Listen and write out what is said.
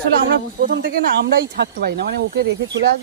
আসলে আমরা প্রথম থেকে না আমরাই থাকতে পারি না, মানে ওকে রেখে চলে আসবো।